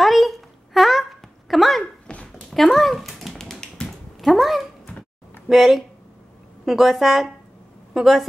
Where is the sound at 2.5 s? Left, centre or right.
Centre.